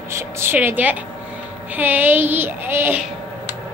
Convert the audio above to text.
Should I do it? Hey.